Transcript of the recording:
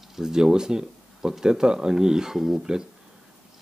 Сделаю с ней. Вот это они их луплять.